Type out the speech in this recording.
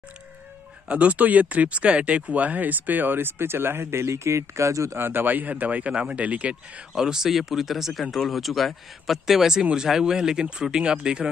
दोस्तों ये थ्रिप्स का अटैक हुआ है इस पे, और इस पे चला है डेलिकेट का जो दवाई है, दवाई का नाम है डेलिकेट, और उससे ये पूरी तरह से कंट्रोल हो चुका है। पत्ते वैसे ही मुरझाए हुए हैं, लेकिन फ्रूटिंग आप देख रहे